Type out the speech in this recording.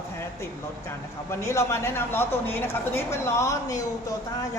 แท้ติดรถกันนะครับ วันนี้เรามาแนะนำล้อตัวนี้นะครับ ตัวนี้เป็นล้อ New Toyota.